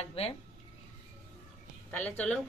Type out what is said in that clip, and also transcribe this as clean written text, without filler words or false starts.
লাগবে। তাহলে চলুন।